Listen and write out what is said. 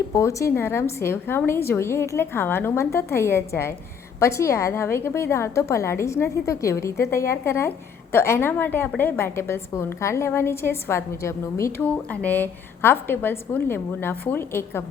પોચી નરમ સેવ ખમણી જોઈએ એટલે ખાવાનું મન તો થઈ જ જાય. પછી યાદ આવે કે ભાઈ, દાળ તો પલાળી જ નથી, તો કેવી રીતે તૈયાર કરાય? તો એના માટે આપણે 2 ટેબલ સ્પૂન ખાંડ લેવાની છે, સ્વાદ મુજબનું મીઠું અને half table spoon લીંબુના ફૂલ, 1 કપ.